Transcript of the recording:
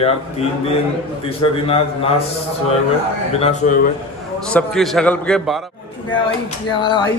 यार 3 दिन, तीसरा दिन आज ना सोए हुए, बिना सोए हुए, सबकी शक्ल के 12 भाई, ये हमारा भाई।